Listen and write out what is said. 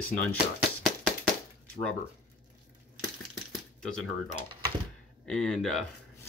Nunchucks. It's rubber. Doesn't hurt at all. And